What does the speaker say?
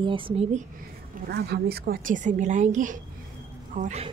इसमें भी। और अब हम इसको अच्छे से मिलाएंगे और।